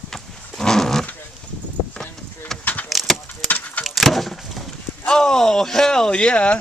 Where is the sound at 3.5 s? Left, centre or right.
Left.